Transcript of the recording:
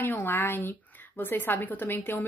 Online. Vocês sabem que eu também tenho o meu